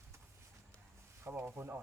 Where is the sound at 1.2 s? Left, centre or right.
Right.